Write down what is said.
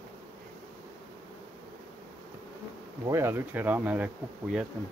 Voi aduce ramele cu puiet în